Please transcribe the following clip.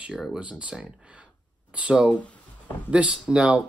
Year. It was insane. So this now,